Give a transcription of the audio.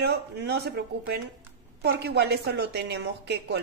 Pero no se preocupen porque igual esto lo tenemos que